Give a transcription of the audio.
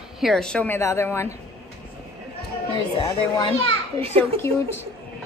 Here, show me the other one. Here's the other one. They're so cute.